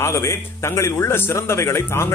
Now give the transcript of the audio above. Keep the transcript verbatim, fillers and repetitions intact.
ஆகவே தங்களில் உள்ள சிறந்தவைகளை தாங்கள்.